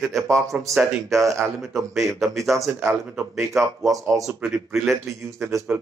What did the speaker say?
Apart from setting, the element of the mise-en-scène element of makeup was also pretty brilliantly used in this film.